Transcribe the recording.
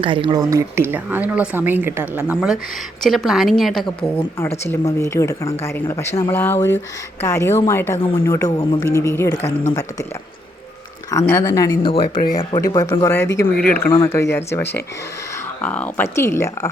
കാര്യങ്ങളോ ഒന്നും ഇട്ടില്ല. അതിനുള്ള സമയം കിട്ടാറില്ല. നമ്മൾ ചില പ്ലാനിങ്ങായിട്ടൊക്കെ പോകും, അവിടെ ചെല്ലുമ്പോൾ വീഡിയോ എടുക്കണം കാര്യങ്ങൾ. പക്ഷേ നമ്മൾ ആ ഒരു കാര്യവുമായിട്ട് അങ്ങ് മുന്നോട്ട് പോകുമ്പോൾ പിന്നെ വീഡിയോ എടുക്കാനൊന്നും പറ്റത്തില്ല. അങ്ങനെ തന്നെയാണ് ഇന്ന് പോയപ്പോഴും എയർപോർട്ടിൽ പോയപ്പോഴും കുറേയധികം വീഡിയോ എടുക്കണമെന്നൊക്കെ വിചാരിച്ചു, പക്ഷേ പറ്റിയില്ല.